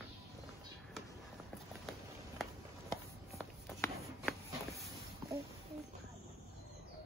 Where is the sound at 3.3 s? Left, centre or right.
Centre.